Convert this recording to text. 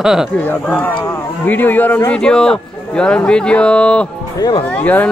Video, you are on video, you are on video, you are on.